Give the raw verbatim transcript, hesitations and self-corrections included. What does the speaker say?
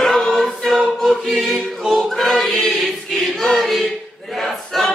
Зібрався в похід український нарід.